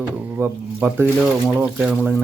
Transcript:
10 kilo മുളകൊക്കെ നമ്മളിങ്ങനെ.